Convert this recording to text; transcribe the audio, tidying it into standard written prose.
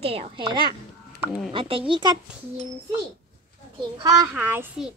嘅遊戲啦。我哋依家填先，填開蟹先。